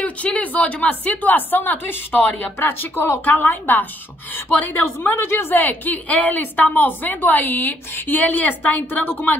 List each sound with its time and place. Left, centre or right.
0.0 s a woman's voice: left
5.3 s a woman's voice: left